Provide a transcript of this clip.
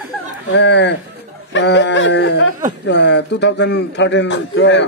2013.